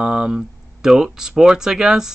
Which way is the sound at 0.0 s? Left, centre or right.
Centre.